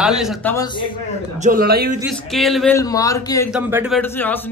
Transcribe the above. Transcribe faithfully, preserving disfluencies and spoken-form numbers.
डाल नहीं सकता बस। जो लड़ाई हुई थी स्केल वेल मार के एकदम बेड वेड से यहाँ से।